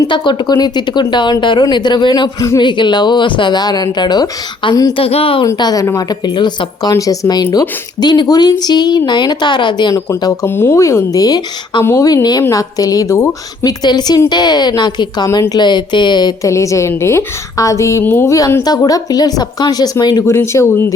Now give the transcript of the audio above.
అంతా కొట్టుకుని తిట్టుకుంటా ఉంటారు, నిద్రపోయినప్పుడు మీకు లవ్ వస్తుందా అని అంటాడు. అంతగా ఉంటుంది అన్నమాట పిల్లల sub conscious mind. దీని గురించి నయనతారది అనుకుంటా ఒక మూవీ ఉంది. ఆ మూవీ నేమ్ నాకు తెలీదు, మీకు తెలిసింటే నాకు ఈ కామెంట్లో అయితే తెలియజేయండి. అది మూవీ అంతా కూడా పిల్లల sub conscious mind గురించే ఉంది.